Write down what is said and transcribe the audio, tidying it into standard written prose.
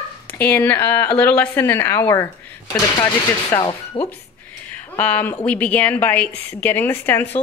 In a little less than an hour for the project itself. Whoops. We began by getting the stencils.